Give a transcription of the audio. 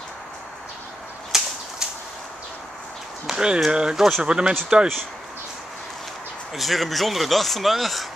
Oké, Gosse, voor de mensen thuis. Het is weer een bijzondere dag vandaag.